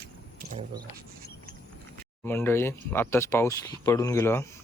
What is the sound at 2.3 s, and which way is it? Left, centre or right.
Speech, centre.